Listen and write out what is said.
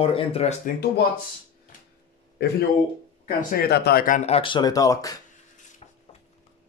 More interesting to watch if you can see that I can actually talk.